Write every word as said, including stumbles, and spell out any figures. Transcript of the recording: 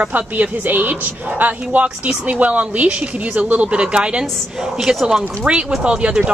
A puppy of his age. Uh, he walks decently well on leash. He could use a little bit of guidance. He gets along great with all the other dogs.